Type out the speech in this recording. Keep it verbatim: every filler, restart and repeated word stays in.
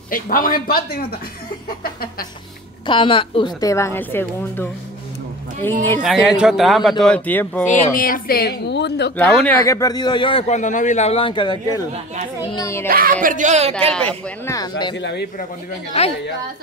Ey, vamos empate, nota. Cama, usted va en el segundo. En el Han hecho trampa todo el tiempo. En el segundo. La única que he perdido yo es cuando no vi la blanca de aquel. Mira, ah, perdió de aquel, ve. Buena, o sea, sí la vi, pero cuando iba en el aire ya.